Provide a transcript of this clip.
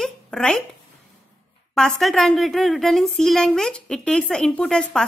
Right? Pascal translator written in C language. It takes the input as